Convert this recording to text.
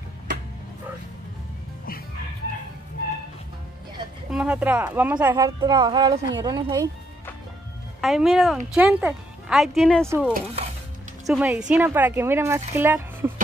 Vamos a dejar trabajar a los señorones ahí. Ahí mira, don Chente. Ahí tiene su medicina para que mire más claro.